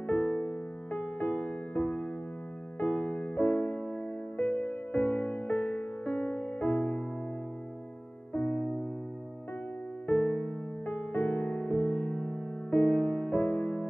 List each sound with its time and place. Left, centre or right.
0.0 s music: left
8.3 s music: left
10.0 s music: left
13.4 s music: left